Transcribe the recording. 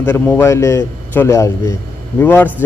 মোবাইলে চলে আসবে। ভিউয়ার্স।